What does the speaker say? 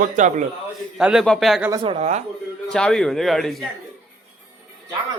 बघतो आपलं. चाललंय पप्पा एकाला सोडा, चावी घेऊन ये गाडीची.